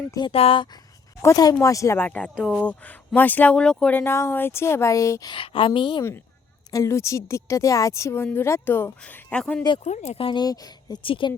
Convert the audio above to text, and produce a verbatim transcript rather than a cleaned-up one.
Theta কোথায় মশলা বাটা, তো মশলাগুলো করে নেওয়া হয়েছে। এবারে আমি লুচির দিকটাতে আছি বন্ধুরা। তো এখন দেখুন এখানে চিকেন।